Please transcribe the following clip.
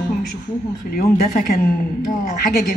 يشوفوهم في اليوم ده، فكان حاجة جميلة.